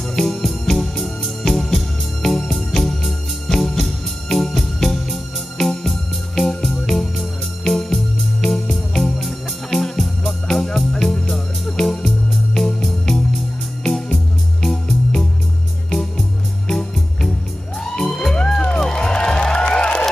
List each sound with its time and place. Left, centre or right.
0.1 s organ: centre
11.1 s music: centre